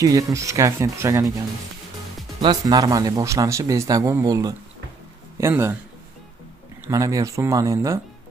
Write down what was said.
273 koeffitsient ushlagan ekanmiz. Xullas, нормальный boshlanishi бездогон bo'ldi. Endi mana bu yer summani endi.